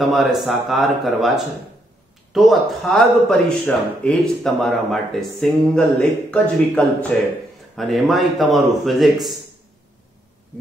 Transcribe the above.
તમારે સાકાર કરવા છે તો અથાગ પરિશ્રમ એ જ તમારા માટે સિંગલ એક જ વિકલ્પ છે. અને એમાંય તમારું ફિઝિક્સ.